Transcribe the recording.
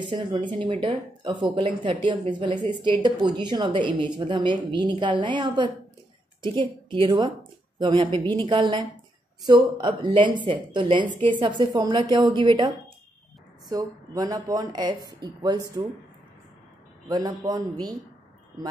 Distance 20 centimetre और focal length 30 on principal axis, state the position of the image. मतलब हमें v निकालना है यहाँ पर, ठीक है, क्लियर हुआ। तो हमें यहाँ पे v निकालना है। सो अब लेंस है तो लेंस के हिसाब से फॉर्मूला क्या होगी बेटा? So 1 upon F equals to 1 upon V।